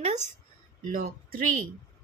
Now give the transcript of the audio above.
Log 3.